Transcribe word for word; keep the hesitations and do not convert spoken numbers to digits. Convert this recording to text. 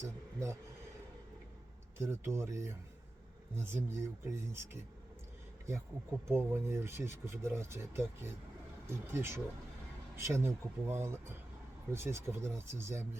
На території, на землі українській, як окуповані Російською Федерацією, так і, і ті, що ще не окупували Російська Федерація землі.